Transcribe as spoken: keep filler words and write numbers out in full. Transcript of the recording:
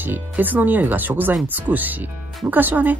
鉄の匂いが食材につくし、昔はね、